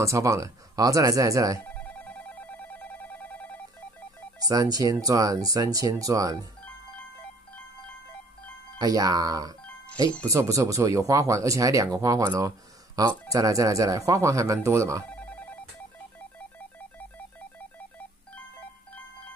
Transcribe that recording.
超棒的。好，再来，再来，再来，3000钻，3000钻。哎呀，哎，不错，不错，不错，有花环，而且还两个花环哦。好，再来，再来，再来，花环还蛮多的嘛。